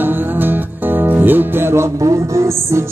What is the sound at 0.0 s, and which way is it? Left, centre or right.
Music, right.